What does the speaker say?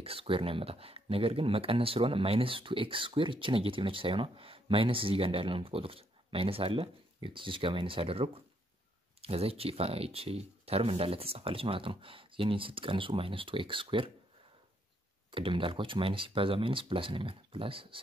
X square ነው የሚመጣ። ነገር ግን መቀነስ ስለሆነ minus two x square እቺ negative ነች ሳይሆኗ minus እዚህ ጋር እንዳለ ነው የምትቆጥሩት። Minus አለ፣ እዚህ ጋር minus አደረግኩ። ከዛ እቺ term እንዳለ ትጻፋለች ማለት ነው። ይህንን ስትቀንሱ minus two x square፣ ቅድም እንዳልኳችሁ minus ሲባዛ minus plus ነው የሚሆነው፣ plus።